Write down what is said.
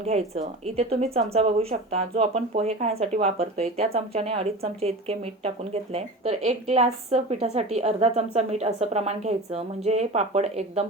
घ्यायचं. इथे तुम्ही चमचा बघू शकता, जो आपण पोहे खाण्यासाठी वापरतोय त्या चमच्याने 2.5 चमचे इतके मीठ टाकून घेतलंय. तर 1 ग्लास पिठासाठी अर्धा चमचा मीठ असं प्रमाण घ्यायचं, म्हणजे पापड एकदम.